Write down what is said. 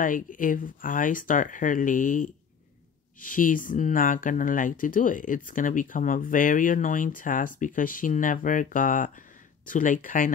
Like, if I start her late, she's not gonna like to do it. It's gonna become a very annoying task because she never got to like kind